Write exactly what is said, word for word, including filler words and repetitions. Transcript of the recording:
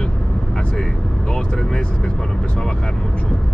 Hace dos, tres meses, que es cuando empezó a bajar mucho.